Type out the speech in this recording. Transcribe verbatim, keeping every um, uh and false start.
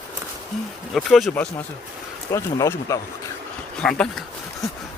음, 필요하시면 말씀하세요. 필요하시면 나오시면 따 안 땁니다.